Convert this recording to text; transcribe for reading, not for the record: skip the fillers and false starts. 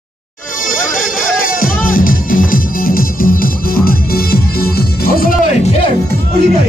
Vamos lá,